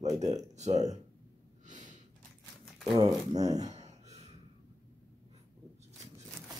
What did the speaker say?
Like that. Sorry. Oh, man.